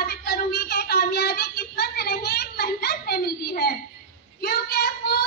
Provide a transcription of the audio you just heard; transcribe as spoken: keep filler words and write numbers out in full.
साबित करूंगी कि कामयाबी किस्मत से नहीं, मेहनत से मिलती है, क्योंकि।